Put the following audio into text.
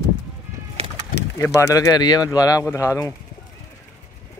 ये बॉर्डर का एरिया मैं दोबारा आपको दिखा दूँ।